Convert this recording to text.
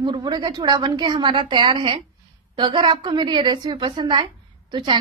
मुरमुरे का चूड़ा बनके हमारा तैयार है। तो अगर आपको मेरी ये रेसिपी पसंद आए तो चैनल।